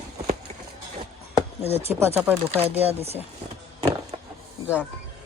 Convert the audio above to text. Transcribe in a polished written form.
এই যে চিপা চাপায় ঢুকাই দেওয়া দিছে। যাক।